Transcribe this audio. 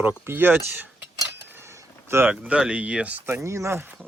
45. Так, далі є станіна.